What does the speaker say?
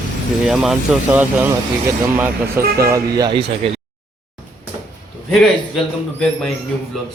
આ માણસો સવાર સવારમાં ક્રિકેટ રમવા, કસરત કરવા બીજા આવી શકે છે. તો hey guys, welcome to back my new vlog.